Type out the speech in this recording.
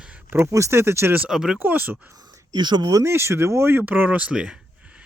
Пропустити через абрикосу і щоб вони сюдивою проросли.